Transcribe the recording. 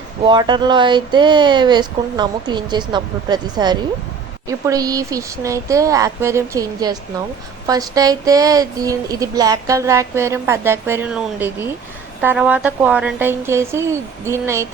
వాటర్లో అయితే వేసుకుంటున్నాము క్లీన్ చేసినప్పుడు ప్రతిసారి. ఇప్పుడు ఈ ఫిష్ని అయితే అక్వేరియం చేంజ్ చేస్తున్నాం. ఫస్ట్ అయితే ఇది black colour aquarium పెద్ద అక్వేరియంలో ఉండేది. తర్వాత క్వారంటైన్ చేసి దీన్ని అయితే.